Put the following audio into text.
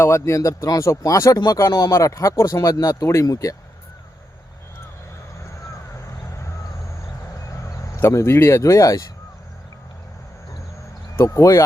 અમદાવાદની અંદર 365 મકાનો અમારા ઠાકોર સમાજના તોડી મૂક્યા. તમે વીડિયા જોયા હશે. તો કોઈ.